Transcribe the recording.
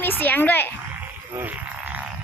มีเสียงด้วย อืม